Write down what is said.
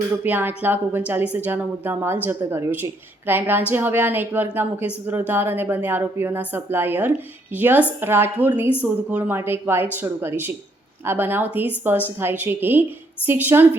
રૂપિયા 8,39,000નો મુદ્દામાલ જપ્ત કર્યો છે. ક્રાઇમ બ્રાન્ચે હવે આ નેટવર્કના મુખ્ય સૂત્રધાર અને બંને આરોપીઓના સપ્લાયર યશ રાઠોડની શોધખોળ માટે કવાયત શરૂ કરી છે. આ બનાવથી સ્પષ્ટ થાય છે કે શિક્ષણ